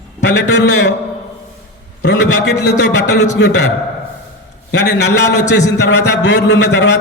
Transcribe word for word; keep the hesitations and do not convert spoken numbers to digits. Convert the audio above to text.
పల్లెటూరులో రెండు బకెట్లతో బట్టలు ఉతుకుంటారు. కానీ నల్లాలు వచ్చేసిన తర్వాత, బోర్లు ఉన్న తర్వాత.